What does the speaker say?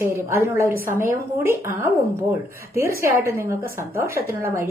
ചേരും. അതിനുള്ള ഒരു സമയവും കൂടി ആവുമ്പോൾ തീർച്ചയായിട്ടും നിങ്ങൾക്ക് സന്തോഷത്തിനുള്ള വഴി.